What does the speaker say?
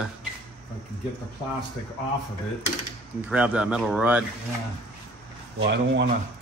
If I can get the plastic off of it. You can grab that metal rod. Yeah. Well, I don't want to.